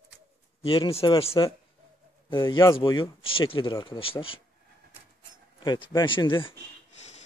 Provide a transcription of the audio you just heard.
Yerini severse yaz boyu çiçeklidir arkadaşlar. Evet, ben şimdi